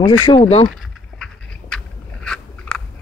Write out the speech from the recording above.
Może się uda.